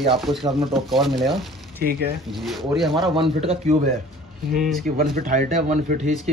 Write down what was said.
ये आपको इसके साथ में टॉप कवर मिलेगा। ठीक है जी। और ये हमारा 1 फीट का क्यूब है, इसकी 1 फीट हाइट है, 1 फीट ही इसकी।